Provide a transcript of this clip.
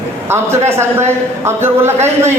आमचं काय सांगताय? आमच्यावर बोलला काहीच नाही.